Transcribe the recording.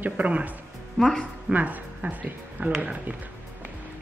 Yo creo más. ¿Más? Más, así, a lo larguito.